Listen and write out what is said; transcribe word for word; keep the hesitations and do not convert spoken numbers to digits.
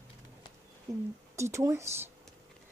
D. Thomas.